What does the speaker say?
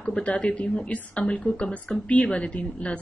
आपको बता देती हूँ, इस अमल को कम से कम पीर वाले दिन।